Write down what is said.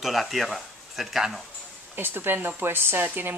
La tierra, cercano. Estupendo, pues tiene.